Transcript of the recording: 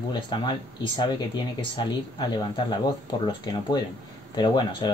Bull está mal y sabe que tiene que salir a levantar la voz por los que no pueden. Pero bueno, se lo